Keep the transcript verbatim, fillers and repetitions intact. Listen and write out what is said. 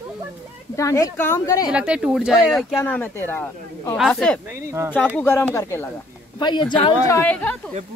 एक काम करें, मुझे लगता है टूट जाएगा। क्या नाम है तेरा? आसिफ। चाकू गरम करके लगा। भाई ये जल जाएगा तो।